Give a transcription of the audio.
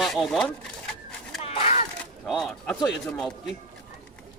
Ma ogon? Tak. A co jedzą małpki?